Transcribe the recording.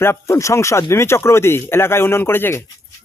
প্রাক্তন সংসদ মিমি চক্রবর্তী এলাকায় উন্নয়ন করেছে?